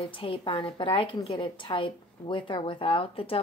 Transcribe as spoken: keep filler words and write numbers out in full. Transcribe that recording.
Tape on it, but I can get it tight with or without the double.